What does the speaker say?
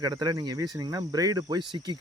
இடத்துல நீங்கள் வீசுனீங்கன்னா பிரைடு போய் சிக்கி.